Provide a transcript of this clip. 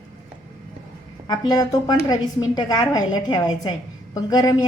आपल्याला तो 15-20 मिनटं गार व्हायला ठेवायचा आहे, पण गरम.